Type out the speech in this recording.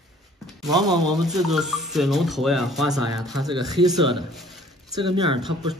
往往我们这种水龙头呀、花洒呀，它这个黑色的，这个面儿它不。